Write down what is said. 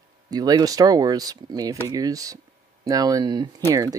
The LEGO Star Wars minifigures now in here.